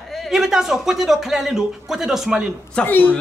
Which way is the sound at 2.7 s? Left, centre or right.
Left.